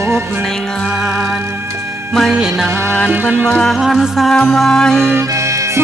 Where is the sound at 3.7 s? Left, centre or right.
Centre.